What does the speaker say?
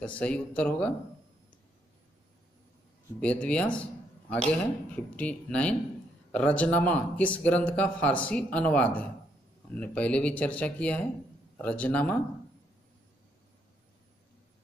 सही उत्तर होगा वेदव्यास। आगे है 59, रजनामा किस ग्रंथ का फारसी अनुवाद है? हमने पहले भी चर्चा किया है, रजनामा।